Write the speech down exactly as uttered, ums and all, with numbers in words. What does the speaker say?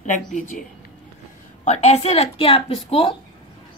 रख दीजिए और ऐसे रख के आप इसको।